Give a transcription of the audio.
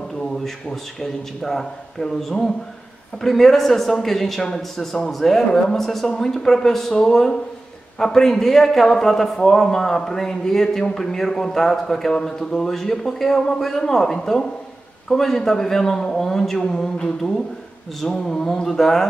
Dos cursos que a gente dá pelo Zoom, a primeira sessão, que a gente chama de sessão zero, é uma sessão muito para a pessoa aprender aquela plataforma, aprender a ter um primeiro contato com aquela metodologia, porque é uma coisa nova. Então, como a gente está vivendo onde o mundo do Zoom, o mundo da